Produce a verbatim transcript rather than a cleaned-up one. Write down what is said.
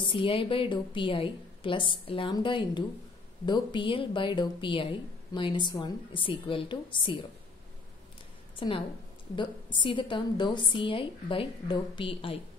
C I by dou P I plus lambda into dou P L by dou P I minus one is equal to zero. So now do, see the term dou C I by dou P I.